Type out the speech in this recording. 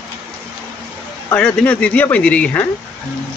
اچھا، دنے تیتیاں پیندی رہی ہے۔